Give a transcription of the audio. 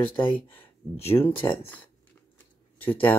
Thursday, June 10th, 2000.